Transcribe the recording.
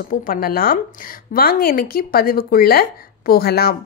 பண்ணலாம். வாங்க இன்னைக்கு பதிவுக்குள்ள போகலாம்.